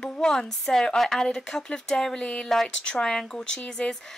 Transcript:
One, so I added a couple of Dairylea light triangle cheeses.